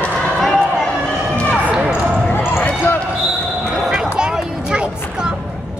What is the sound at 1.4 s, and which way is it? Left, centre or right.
Basketball bounce, left.